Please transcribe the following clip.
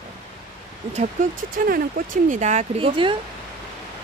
적극 추천하는 꽃입니다. 그리고.